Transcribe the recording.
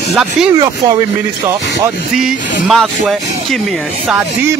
Liberia Foreign Minister D. Maxwell Kimie, Sir D.